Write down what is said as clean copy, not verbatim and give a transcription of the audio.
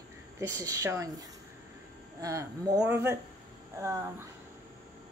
This is showing more of it.